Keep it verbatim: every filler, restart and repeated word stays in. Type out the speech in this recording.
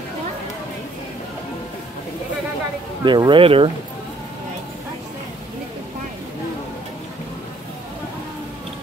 They're redder.